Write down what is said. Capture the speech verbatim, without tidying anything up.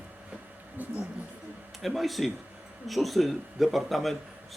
M I sześć, szósty departament.